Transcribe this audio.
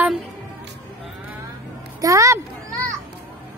Dam.